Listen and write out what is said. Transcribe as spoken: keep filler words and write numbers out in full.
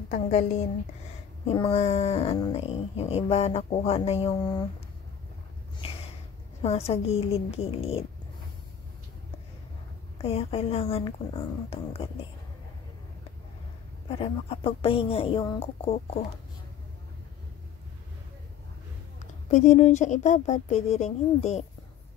Tanggalin. May mga ano na eh, yung iba nakuha na yung mga sa gilid-gilid. Kaya kailangan ko nang tanggalin para makapagpahinga yung kuko ko. Pwede rin siyang ibabad, pwede rin hindi.